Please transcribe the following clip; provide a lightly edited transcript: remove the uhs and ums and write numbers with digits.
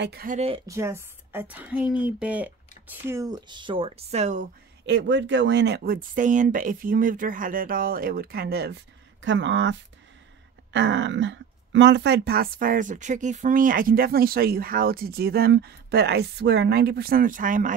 I cut it just a tiny bit too short. So it would go in, it would stay in, but if you moved her head at all, it would kind of come off. Modified pacifiers are tricky for me. I can definitely show you how to do them, but I swear 90% of the time I